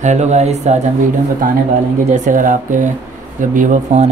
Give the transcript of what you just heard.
Hello guys, आज हम video में बताने वाले हैं कि जैसे अगर आपके जो वीवो फ़ोन।